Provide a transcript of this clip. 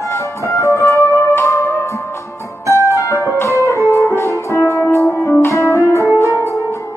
(no speech)